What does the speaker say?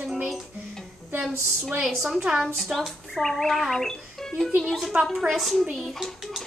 And make them sway. Sometimes stuff fall out. You can use it by pressing B.